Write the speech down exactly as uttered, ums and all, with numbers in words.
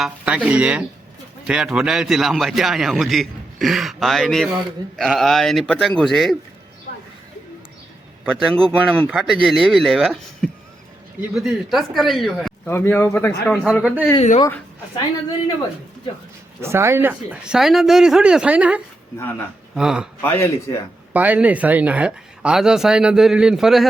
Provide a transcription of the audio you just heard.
ટાંકી છે ઠેઠ વડાલથી લાંબા ક્યાં અહીંયા સુધી. આ એની આ આ એની પતંગો છે. પતંગો પણ ફાટી ગયેલી એવી લેવા. એ બધી ટચ કરેલી હોય. તો અમે હવે પતંગ ચગાવવાનું ચાલુ કરી દઈએ જો. સાઈના દોરી ને બંધ. સાઈના સાઈના દોરી થોડી છે, સાઈના હે. ના ના. હા. પાયેલી છે આ. પાયલ નહીં, સાઈના હે. આ તો સાઈના દોરી લઈને ફરે છે.